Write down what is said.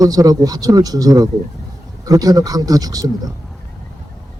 건설하고 하천을 준설하고 그렇게 하면 강 다 죽습니다.